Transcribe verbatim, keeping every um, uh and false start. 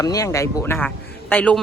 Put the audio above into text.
ำเนียงใดบุนะคะไตลุ่ม